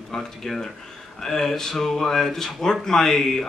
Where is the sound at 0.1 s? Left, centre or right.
Centre.